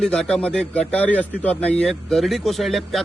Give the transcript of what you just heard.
घाटामध्ये गटारी अस्तित्वात नाहीये, दरडी कोसळल्या त्या.